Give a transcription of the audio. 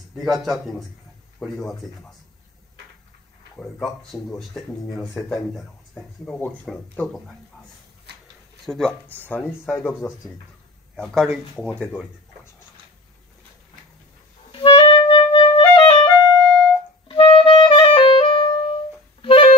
リガチャーって言いますけどね、これリードがついてます。これが振動して人間の声帯みたいなものですね。それが大きくなって音になります。それでは、 Sunny Side of the Street、明るい表通りでお送りしましょう。